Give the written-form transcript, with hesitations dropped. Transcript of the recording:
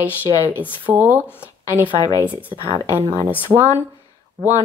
Ratio is 4, and if I raise it to the power of n minus 1, 1